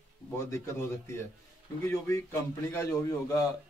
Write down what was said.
बहुत दिक्कत हो सकती है, क्योंकि जो भी कंपनी का जो भी होगा।